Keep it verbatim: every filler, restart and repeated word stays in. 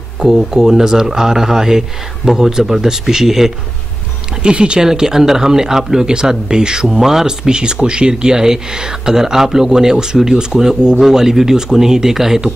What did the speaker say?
को को नज़र आ रहा है। बहुत ज़बरदस्त स्पीशी है। इसी चैनल के अंदर हमने आप लोगों के साथ बेशुमार स्पीशीज़ को शेयर किया है। अगर आप लोगों ने उस वीडियोस को वो, वो वाली वीडियोस को नहीं देखा है तो।